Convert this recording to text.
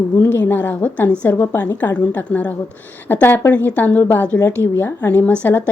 धुवून घेणार आहोत आणि सर्व पाणी काढून टाकणार आहोत. आता आपण हे तांदूळ बाजूला ठेवूया आणि मसाला.